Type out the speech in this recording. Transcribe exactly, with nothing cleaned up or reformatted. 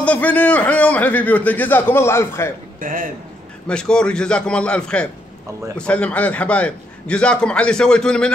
موظفين وإحنا إحنا في بيوتنا. جزاكم الله الف خير. مشكور وجزاكم الله الف خير. الله يحفظك. وسلم على الحبايب. جزاكم على اللي سويتونه من.